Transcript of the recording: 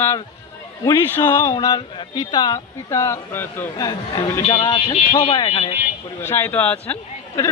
উনি সহ ওনার পিতা পিতা যারা আছেন সবাই এখানে শায়িত আছেন।